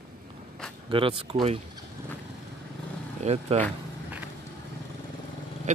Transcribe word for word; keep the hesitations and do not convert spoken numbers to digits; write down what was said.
Городской. Это...